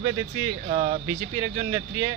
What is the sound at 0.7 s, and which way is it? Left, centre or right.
Speech, right.